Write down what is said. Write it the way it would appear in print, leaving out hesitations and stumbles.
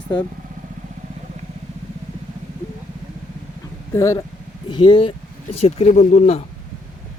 असतात. तर हे शेतकरी बंधूंना.